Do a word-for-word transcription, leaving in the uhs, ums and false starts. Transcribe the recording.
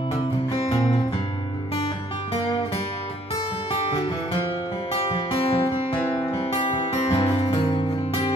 (no speech)